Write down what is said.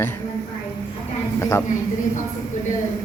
วันไปอาการจะ นะครับ เป็นยังไงจะมีความสุขกว่าเดิม